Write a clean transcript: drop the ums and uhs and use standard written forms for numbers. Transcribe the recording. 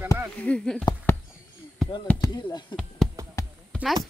Solo chila. Más.